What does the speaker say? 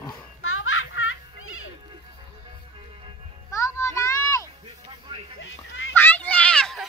ເປົ່າບ້ານພັກຊິ ເປົ່າບໍ່ໄດ້ ໄປແລ້ວ.